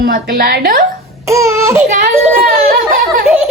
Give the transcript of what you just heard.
మాకు లాడు.